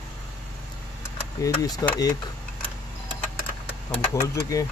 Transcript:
ये जी इसका एक हम खोल चुके हैं।